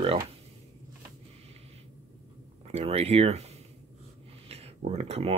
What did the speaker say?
Rail. And then right here, we're going to come